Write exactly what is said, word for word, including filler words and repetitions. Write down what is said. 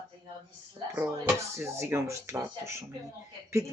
Про зйом житла, то що мені. Під.